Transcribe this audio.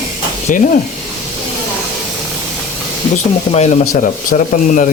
Sige na. Gusto mo kumain na masarap. Sarapan mo na rin.